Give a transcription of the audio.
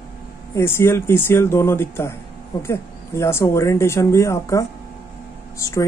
ACL PCL दोनों दिखता है। ओके, यहाँ से ओरिएंटेशन भी आपका स्ट्रेट।